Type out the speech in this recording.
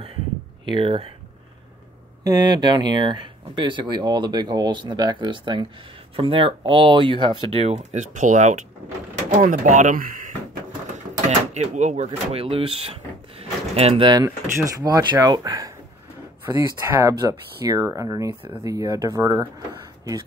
Here, and down here, basically all the big holes in the back of this thing. From there, all you have to do is pull out on the bottom, and it will work its way loose. And then just watch out for these tabs up here underneath the diverter. You just